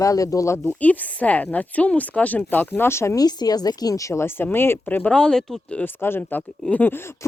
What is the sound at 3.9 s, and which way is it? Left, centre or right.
Speech, left.